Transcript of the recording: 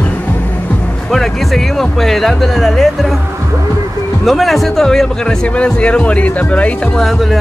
Bueno, aquí seguimos pues dándole la letra. No me la sé todavía porque recién me la enseñaron ahorita, pero ahí estamos dándole.